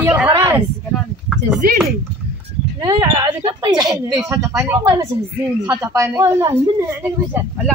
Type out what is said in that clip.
يا الخراز تهزيني. لا عاد كطيحيني. شحال تعطيني؟ والله ما تهزيني. شحال تعطيني؟ والله من عليك. لا.